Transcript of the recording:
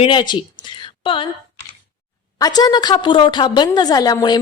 मिळण्याची. पण अचानक हा पुरवठा बंद झाल्यामुळे.